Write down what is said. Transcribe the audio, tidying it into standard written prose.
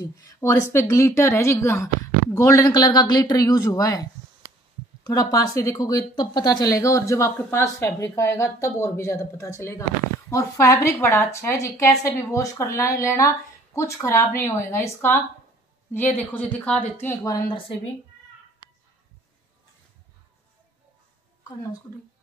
और इस पे ग्लिटर है जी, गोल्डन कलर का ग्लिटर यूज हुआ है। थोड़ा पास से देखोगे तब पता चलेगा, और जब आपके पास फैब्रिक आएगा तब और भी ज्यादा पता चलेगा। और फैब्रिक बड़ा अच्छा है जी, कैसे भी वॉश कर लेना, कुछ खराब नहीं होएगा इसका। ये देखो जी, दिखा देती हूँ एक बार अंदर से भी करना उसको।